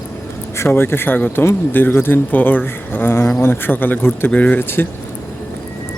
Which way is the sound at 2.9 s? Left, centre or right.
Left.